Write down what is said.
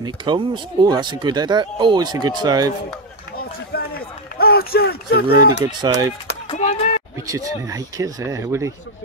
And it comes. Oh, that's a good header. Oh, it's a good save. It's a really good save. Richardson Acres there, will he?